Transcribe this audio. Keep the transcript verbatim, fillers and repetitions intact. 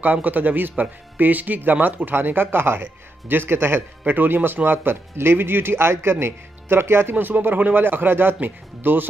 हुक्काम को तजावीज़ पर पेशगी इकदाम उठाने का कहा है, जिसके तहत पेट्रोलियम मसनूआत पर लेवी ड्यूटी आयद करने, तरक्याती मनसूबों पर होने वाले अखराजात में दो।